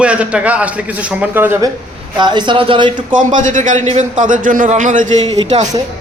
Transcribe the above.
হাজার টাকা, আসলে কিছু সম্মান করা যাবে। এছাড়াও যারা একটু কম বাজেটের গাড়ি নেবেন তাদের জন্য রানারে যে এটা আছে।